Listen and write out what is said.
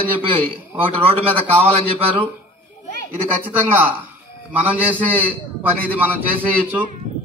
అని చెప్పి ఒకటి రోడ్డు మీద కావాలని చెప్పారు. ఇది ఖచ్చితంగా మనం చేసే పని, ఇది మనం చేసేయచ్చు.